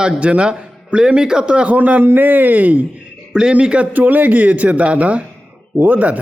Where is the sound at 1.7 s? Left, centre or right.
Right.